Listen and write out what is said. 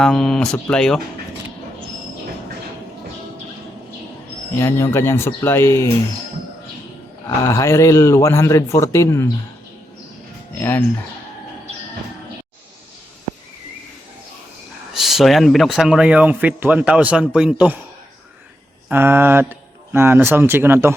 Supply oh. Yan yung kanyang supply. High rail 114. Ayan. So yan, binuksan ko na yung Fit 1000.2 at na sound check ko na to.